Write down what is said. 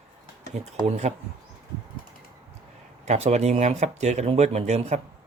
เห็ดโคนครับ กราบสวัสดีงามครับ เจอกับลุงเบิร์ดเหมือนเดิมครับ